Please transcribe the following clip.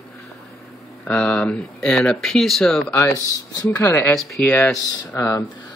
And a piece of some kind of SPS.